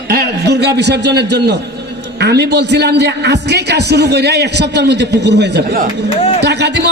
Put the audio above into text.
হ্যাঁ, দুর্গা বিসর্জনের জন্য। আমি বলছিলাম যে আজকেই কাজ শুরু করে এক সপ্তাহের মধ্যে পুকুর হয়ে যাবে, টাকা দিব।